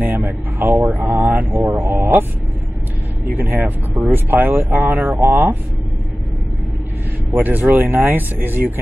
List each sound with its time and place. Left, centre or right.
0.0 s speech: right
3.3 s speech: right
7.3 s speech: right